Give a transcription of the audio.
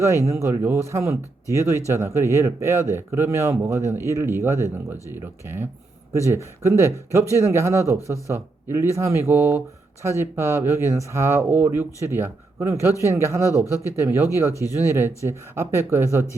있는 걸 요 3은 뒤에도 있잖아. 그래 얘를 빼야 돼. 그러면 뭐가 되는 1, 2가 되는 거지. 이렇게. 그지? 근데 겹치는 게 하나도 없었어. 1, 2, 3이고 차집합 여기는 4, 5, 6, 7이야. 그러면 겹치는 게 하나도 없었기 때문에 여기가 기준이라 했지. 앞에 거에서.